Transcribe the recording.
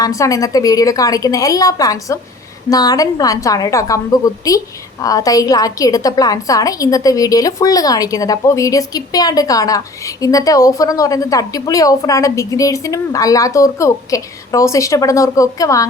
Plants ആണ് ഇന്നത്തെ വീഡിയോയിൽ കാണിക്കുന്ന. എല്ലാ പ്ലാന്റ്സും നാടൻ പ്ലാന്റ്സ് ആണ് കേട്ടോ. കമ്പ് കുത്തി തൈകളാക്കി എടുത്ത പ്ലാന്റ്സ് ആണ് ഇന്നത്തെ വീഡിയോയിൽ ഫുള്ള് കാണിക്കുന്നത്. അപ്പോൾ വീഡിയോ സ്കിപ്പ് ചെയ്യാണ്ട് കാണുക. ഇന്നത്തെ ഓഫർ എന്ന് പറയുന്നത് അടിപൊളി ഓഫറാണ്. ബിഗിനേഴ്സിനും അല്ലാത്തവർക്കും ഒക്കെ, റോസ് ഇഷ്ടപ്പെടുന്നവർക്കും ഒക്കെ വാങ്ങാൻ.